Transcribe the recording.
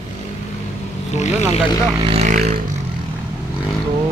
So yun, ang ganda. So